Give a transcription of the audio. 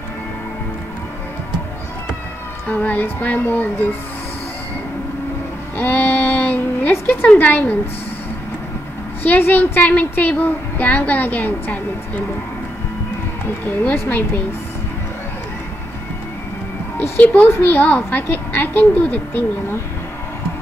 Alright, let's buy more of this. And let's get some diamonds. She has an enchantment table. Then I'm gonna get an enchantment table. Okay, where's my base? If she blows me off, I can do the thing, you know.